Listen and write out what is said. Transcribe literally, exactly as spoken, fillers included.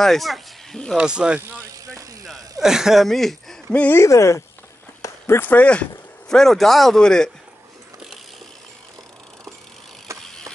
Nice. That was nice. Not expecting that. me, me either. Brick Fredo, Fredo dialed with it.